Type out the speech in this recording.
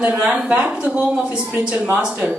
Ran back to the home of his spiritual master.